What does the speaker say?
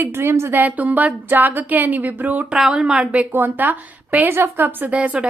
Dreams ಇದೆ, ತುಂಬಾ ಜಾಗಕ್ಕೆ ನೀವಿಬ್ರು ಟ್ರಾವೆಲ್ ಮಾಡಬೇಕು ಅಂತ. Page of cups ಇದೆ. ಸೊ.